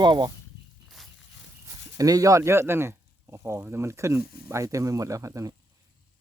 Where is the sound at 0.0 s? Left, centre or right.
Right.